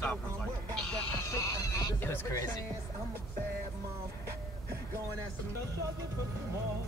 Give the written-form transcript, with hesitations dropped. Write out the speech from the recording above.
It was crazy.